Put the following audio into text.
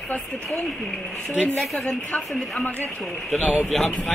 Was getrunken. Schön leckeren Kaffee mit Amaretto. Genau, wir haben